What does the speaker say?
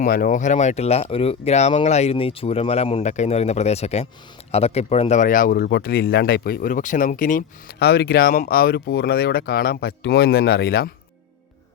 മനോഹരമായിട്ടുള്ള ഒരു ഗ്രാമങ്ങളായിരുന്നു ഈ ചൂരൽമല, മുണ്ടക്കൈ എന്ന് പറയുന്ന പ്രദേശമൊക്കെ. അതൊക്കെ ഇപ്പോഴെന്താ പറയുക, ഉരുൾപൊട്ടൽ ഇല്ലാണ്ടായിപ്പോയി. ഒരുപക്ഷെ നമുക്കിനി ആ ഒരു ഗ്രാമം ആ ഒരു പൂർണ്ണതയോടെ കാണാൻ പറ്റുമോ എന്ന് തന്നെ അറിയില്ല.